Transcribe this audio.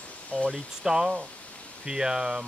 On les tutore, puis